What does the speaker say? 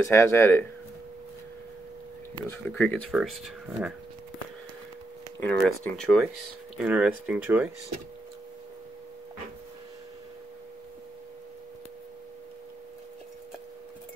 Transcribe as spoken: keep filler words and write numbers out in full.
Has at it. He goes for the crickets first. Huh. Interesting choice. Interesting choice.